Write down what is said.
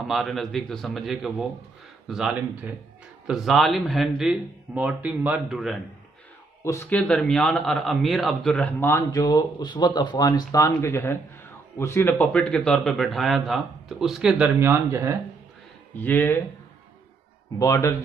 हमारे नज़दीक तो समझिए कि वो जालिम थे। तो जालिम हेनरी मॉर्टिमर डुरंड, उसके दरमियान और अमीर अब्दुलरहमान जो उस वक्त अफ़गानिस्तान के जो है उसी ने पपेट के तौर पे बैठाया था, तो उसके दरमियान जो है ये बॉर्डर।